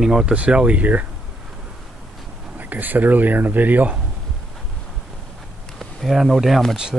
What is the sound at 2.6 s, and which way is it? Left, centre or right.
Speech, right.